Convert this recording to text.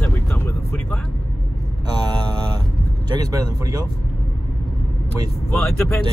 That we've done with a footy player? Do you reckon it's better than footy golf? With Well, it depends.